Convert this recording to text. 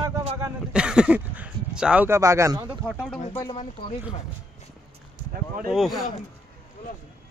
ଚାଉ କା ବାଗାନ। ଫଟୋ ଗୋଟେ ମୋବାଇଲ ମାନେ କରେଇକି ମାର। ଓ।